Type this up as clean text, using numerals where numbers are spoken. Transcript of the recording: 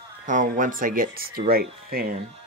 Once I get the right fan.